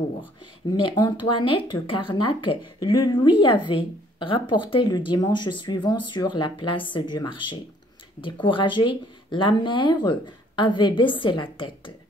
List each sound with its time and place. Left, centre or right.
0.8 s speech: centre